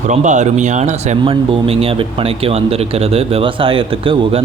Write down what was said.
ரொம்ப அருமையான செம்மண் பூமிங்க விற்பனைக்கு வந்திருக்கிறது. விவசாயத்துக்கு உகந்த.